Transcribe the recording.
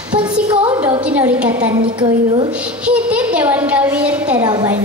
Pounsikou do kinorikatan dikoyu hiti'd Dewan Gawir tadau baino.